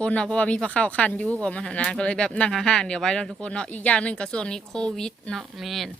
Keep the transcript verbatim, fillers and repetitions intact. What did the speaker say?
คนเนาะเพราะว่ามีพระเข้าขั้นอยู่กว่ามันหั้นนะก็เลยแบบนั่งห่างๆเดี๋ยวไว้เนาะทุกคนเนาะอีกอย่างหนึ่งก็ช่วงนี้โควิดเนาะแม่น